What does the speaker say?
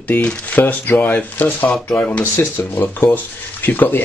The first hard drive on the system. Well, of course, if you've got the